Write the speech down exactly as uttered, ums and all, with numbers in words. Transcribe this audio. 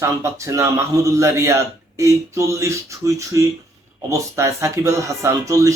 Run পাচ্ছে না। মাহমুদুল্লাহ রিয়াদ এই চল্লিশ ছুঁই ছুঁই অবস্থায়, সাকিব আল হাসান চল্লিশ।